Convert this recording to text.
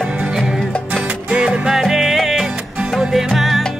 این دلبر خود من.